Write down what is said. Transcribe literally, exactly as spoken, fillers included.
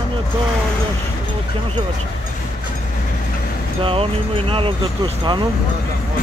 Je to još od Knjaževača. Da oni imaju nalog da tu stanu.